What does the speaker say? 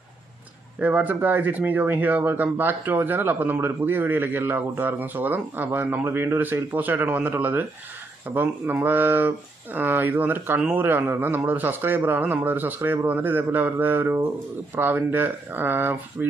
What's up guys, it's me Jobin here. Welcome back to our channel. അപ്പം നമ്മുടെ ഒരു പുതിയ വീഡിയോയിലേക്ക് എല്ലാ കൂട്ടുകാർക്കും സ്വാഗതം. അപ്പം നമ്മൾ വീണ്ടും ഒരു സെയിൽ പോസ്റ്റായിട്ടാണ് വന്നിട്ടുള്ളത്. അപ്പം നമ്മൾ ഇത് വന്നിട്ട് കണ്ണൂരാണ് വരുന്നത്. നമ്മളൊരു സബ്സ്ക്രൈബറാണ്. നമ്മളൊരു സബ്സ്ക്രൈബർ വന്നിട്ട് ഇതേപോലെ അവരുടെ ഒരു പ്രാവിന്റെ.